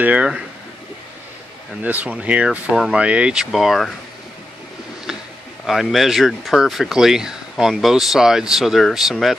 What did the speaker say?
There, and this one here for my HBAR. I measured perfectly on both sides so they're symmetrical.